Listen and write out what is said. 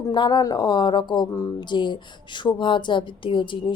নানান রকম যে শোভা জাতীয় জিনিস।